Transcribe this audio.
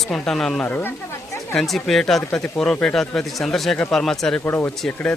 చేసుకుంటానన్నారు. కంచి పీఠాధిపతి, పూర్వ పీఠాధిపతి చంద్రశేఖర్ పరమాచార్య కూడా వచ్చి ఇక్కడే.